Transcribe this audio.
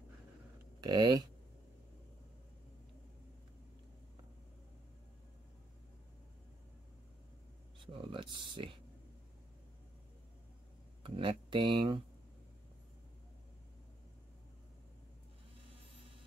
Okay. So let's see. Connecting.